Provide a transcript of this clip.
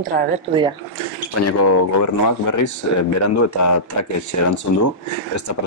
Kontra agertu dira. Espainiako gobernuak berriz berandu eta trakets erantzun du, ez da.